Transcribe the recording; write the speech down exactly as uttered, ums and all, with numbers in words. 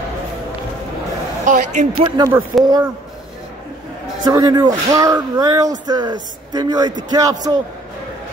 Uh, input number four. So we're gonna do a hard rails to stimulate the capsule.